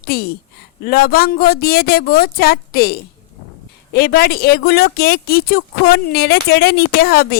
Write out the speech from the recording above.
লবঙ্গ দিয়ে দেব 4টে। এবার এগুলোকে কিছুক্ষণ নেড়ে চেড়ে নিতে হবে।